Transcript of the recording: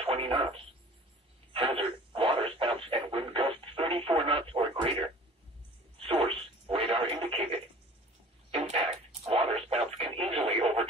20 knots. Hazard, waterspouts and wind gusts 34 knots or greater. Source, radar indicated. Impact, waterspouts can easily over.